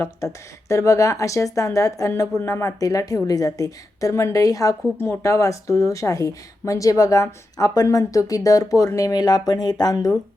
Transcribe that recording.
लागतात. तर बघा, अशाच तांदळात अन्नपूर्णा मातेला ठेवले जाते. तर मंडळी, हा खूप मोठा वास्तुदोष आहे. म्हणजे बघा, आपण म्हणतो की दर पौर्णिमेला आपण हे तांदूळ.